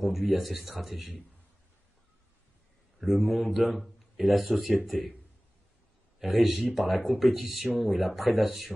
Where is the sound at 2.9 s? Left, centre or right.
Centre.